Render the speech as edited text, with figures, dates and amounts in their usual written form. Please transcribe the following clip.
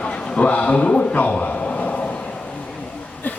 ว่าเบิ่งดูเจ้าอะ